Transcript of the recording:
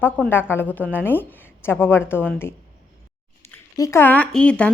తప్పకుండా కలుగుతుందని చెప్పబడుతూ ఉంది. ఇక ఈ